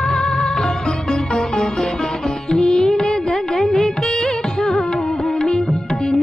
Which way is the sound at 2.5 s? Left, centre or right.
Left.